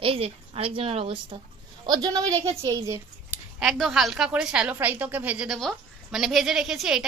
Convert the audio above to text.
এই যে আরেকজনের অবস্থা, ওর জন্য আমি রেখেছি এই যে একদম হালকা করে শ্যালো ফ্রাই তোকে ভেজে দেবো, মানে ভেজে রেখেছি। এটা।